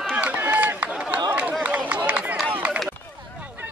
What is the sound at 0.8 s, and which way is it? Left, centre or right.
Chatter, right.